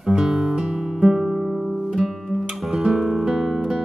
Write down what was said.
(no speech)